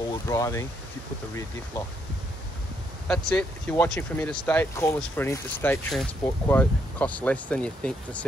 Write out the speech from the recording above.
Four-wheel driving if you put the rear diff lock. That's it. If you're watching from interstate, call us for an interstate transport quote. Costs less than you think to send.